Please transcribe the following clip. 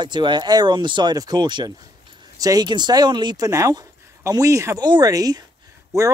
To err on the side of caution. So he can stay on lead for now. And we're